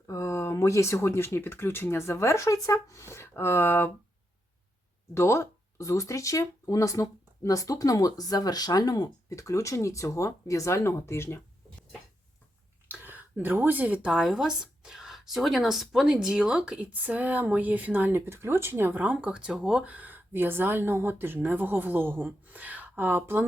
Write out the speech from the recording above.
Моє сьогоднішнє підключення завершується. До зустрічі у наступному завершальному підключенні цього в'язального тижня. Друзі, вітаю вас! Сьогодні у нас понеділок, і це моє фінальне підключення в рамках цього в'язального тижневого влогу.